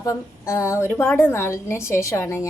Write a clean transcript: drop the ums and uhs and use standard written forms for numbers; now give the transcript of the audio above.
അപ്പം ഒരുപാട് നാളിന് ശേഷമാണ്.